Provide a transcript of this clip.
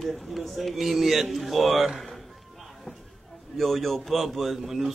Meet me at the bar. Yo, Yo Pumpa is my new